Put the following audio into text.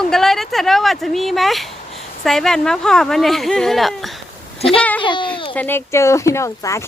กันเลยนะจ๊ะเด้อว่าจะมีไหม ใส่แว่นมาพอมาเนี่ยเจอแล้ว สเน็กเจอพี่น้องจ๋า